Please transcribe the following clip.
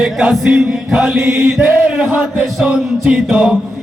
কাসিম খালিদের হাতে সঞ্চিত।